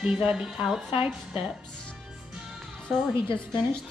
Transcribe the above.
These are the outside steps. So he just finished.